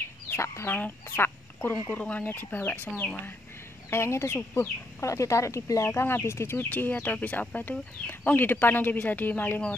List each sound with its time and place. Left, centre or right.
0.3 s chicken: left
0.7 s speech: left
1.1 s duck: left
2.0 s speech: left
3.9 s speech: left
5.9 s speech: left